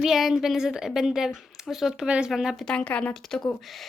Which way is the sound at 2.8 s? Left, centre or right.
Left.